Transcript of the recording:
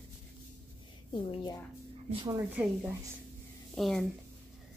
Anyway, yeah, I just wanted to tell you guys. And.